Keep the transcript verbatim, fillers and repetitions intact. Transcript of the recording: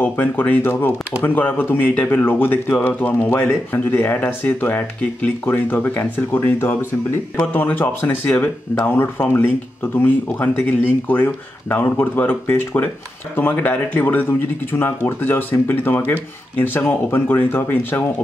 Open করে নিতে হবে। ওপেন করার পর তুমি এই টাইপের লোগো দেখতে পাবে তোমার মোবাইলে। যদি অ্যাড আসে তো অ্যাডকে ক্লিক করে নিতে হবে, ক্যান্সেল করে নিতে হবে সিম্পলি। এরপর তোমার কাছে অপশান এসে যাবে download from link, তো তুমি ওখান থেকে লিঙ্ক করেও ডাউনলোড করতে পারো পেস্ট করে। তোমাকে ডাইরেক্টলি বলে তুমি যদি কিছু না করতে যাও সিম্পলি তোমাকে ইনস্টাগ্রাম ওপেন করে নিতে হবে। ইনস্টাগ্রাম।